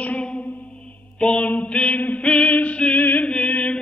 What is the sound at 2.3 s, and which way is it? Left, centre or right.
Music, left.